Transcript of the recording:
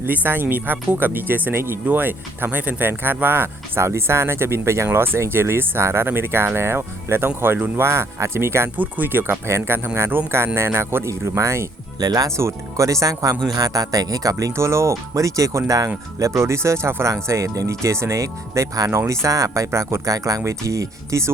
ลิซ่ายังมีภาพคู่กับดีเจสเนกอีกด้วยทำให้แฟนๆ คาดว่าสาวลิซ่าน่าจะบินไปยังลอสแองเจลิสสหรัฐอเมริกาแล้ว และต้องคอยลุ้นว่าอาจจะมีการพูดคุยเกี่ยวกับแผนการทำงานร่วมกันในอนาคตอีกหรือไม่ และล่าสุดก็ได้สร้างความฮือฮาตาแตกให้กับลิงทั่วโลก เมื่อดีเจคนดัง และโปรดิวเซอร์ชาวฝรั่งเศสอย่างดีเจสเนกได้พาน้องลิซ่าไปปรากฏกายกลางเวทีที่